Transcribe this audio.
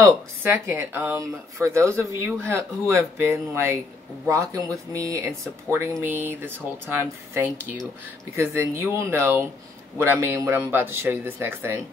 Oh, second, for those of you who have been like rocking with me and supporting me this whole time, thank you. Because then you will know what I mean when I'm about to show you this next thing.